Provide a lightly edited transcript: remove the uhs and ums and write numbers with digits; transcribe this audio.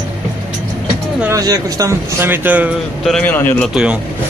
No, na razie jakoś tam przynajmniej te ramiona nie odlatują.